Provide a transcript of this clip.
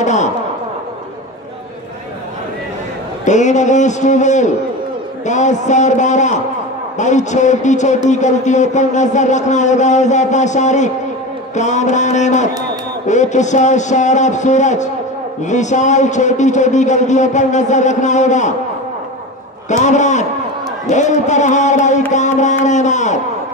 10 against 12, 10 और 12। भाई छोटी छोटी गलतियों पर नजर रखना होगा। हुज़ैफा शारिक, कामरान अहमद, एक सौरभ सूरज, विशाल, छोटी छोटी गलतियों पर नजर रखना होगा। कामरान वेल पर हार भाई कामरान अहमद।